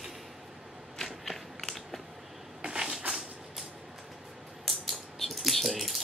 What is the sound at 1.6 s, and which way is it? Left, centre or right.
Biting, centre.